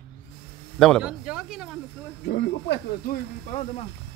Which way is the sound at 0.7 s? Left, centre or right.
Centre.